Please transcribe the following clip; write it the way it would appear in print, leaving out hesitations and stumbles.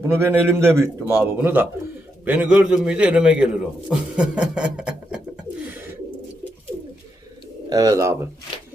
Bunu ben elimde büyüttüm abi bunu da. Beni gördün müydü elime gelir o. Evet abi.